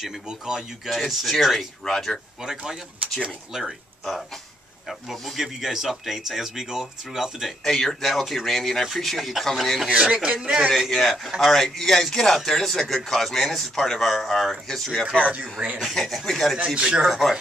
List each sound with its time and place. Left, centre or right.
0.0 s speech: centre
0.8 s a man's voice: centre
2.4 s speech: centre
4.8 s a man's voice: centre
7.6 s a man's voice: centre
9.8 s speech: right
10.7 s a man's voice: centre
16.7 s speech: centre
17.0 s a man's voice: centre